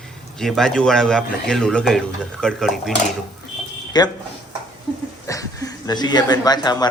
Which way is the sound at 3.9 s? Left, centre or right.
Centre.